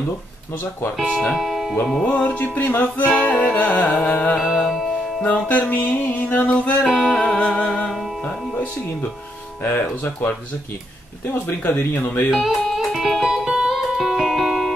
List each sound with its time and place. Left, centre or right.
1.3 s speech: centre
2.1 s music: left
4.4 s music: centre
5.2 s music: left
6.9 s music: centre
7.2 s music: centre
9.6 s speech: left
11.4 s music: left
12.3 s music: centre